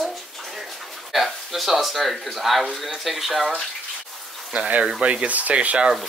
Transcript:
Yeah, this all started because I was going to take a shower. Now everybody gets to take a shower.